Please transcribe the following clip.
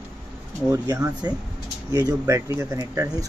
और यहाँ से ये जो बैटरी का कनेक्टर है।